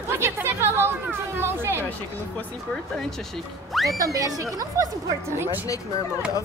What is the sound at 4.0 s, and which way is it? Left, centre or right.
Speech, right.